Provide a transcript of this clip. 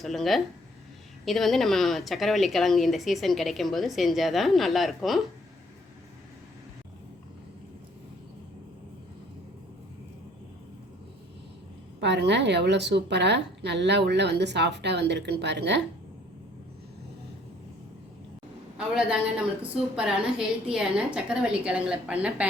சொல்லுங்கள். இது வந்து நம்ம சக்கரவள்ளி கிழங்கு இந்த சீசன் கிடைக்கும்போது செஞ்சால் தான் நல்லாயிருக்கும். பாருங்கள் எவ்வளோ சூப்பராக நல்லா உள்ளே வந்து சாஃப்டாக வந்திருக்குன்னு பாருங்கள். அவ்வளோதாங்க, நம்மளுக்கு சூப்பரான ஹெல்த்தியான சக்கரவள்ளி கிழங்குல பண்ண.